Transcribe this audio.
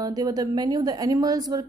There were the many of the animals were.